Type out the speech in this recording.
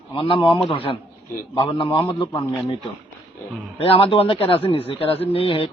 আমার নাম মোহাম্মদ হোসেন, বাবার নাম মোহাম্মদ লোকমান মিয়া মৃত। এই আমার দোকান থেকে কেরাসিন নিছে, কেরাসিন নিয়ে।